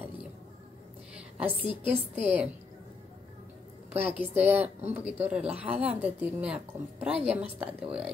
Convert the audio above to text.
Así que pues aquí estoy un poquito relajada antes de irme a comprar. Ya más tarde voy a